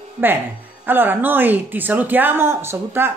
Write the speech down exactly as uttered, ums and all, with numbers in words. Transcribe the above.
Bene, allora noi ti salutiamo, saluta.